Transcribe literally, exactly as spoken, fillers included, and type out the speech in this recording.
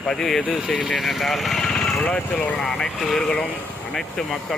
பதிவு எது செய்கின்றேன் என்றால், உலகத்தில் உள்ள அனைத்து உயிர்களும் அனைத்து மக்களும்.